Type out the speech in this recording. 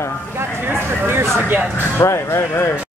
We got Tears for Fears again. Right.